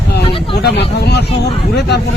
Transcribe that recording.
গোটা মাথাভাঙা শহর ঘুরে তারপরে।